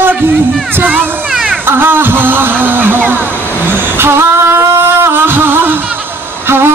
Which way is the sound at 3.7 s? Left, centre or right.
Right.